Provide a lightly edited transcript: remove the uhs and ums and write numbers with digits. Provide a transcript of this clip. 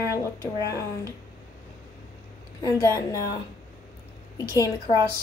Looked around, and then we came across